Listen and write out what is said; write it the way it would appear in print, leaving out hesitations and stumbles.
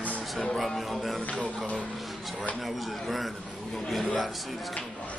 You know what I'm saying? Brought me on down to Cocoa. So right now we just grinding, man. We're gonna be in a lot of cities coming, man.